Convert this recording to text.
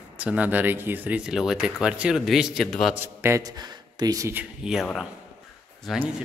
Цена, дорогие зрители, у этой квартиры 225 тысяч евро. Звоните.